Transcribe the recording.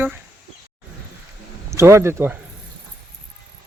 જોવા દે તો.